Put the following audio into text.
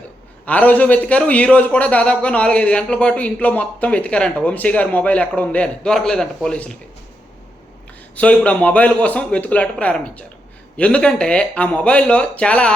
ఆ రోజు వెతికారు, ఈ రోజు కూడా దాదాపుగా 4-5 గంటల పాటు ఇంట్లో మొత్తం వెతికారంట, వంశీ గారి మొబైల్ ఎక్కడ ఉంది అని. దొరకలేదంట పోలీసులకి. సో ఇప్పుడు ఆ మొబైల్ కోసం వెతుకులాట ప్రారంభించారు. ఎందుకంటే ఆ మొబైల్లో చాలా